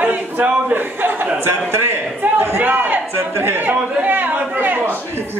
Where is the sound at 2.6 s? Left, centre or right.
Right.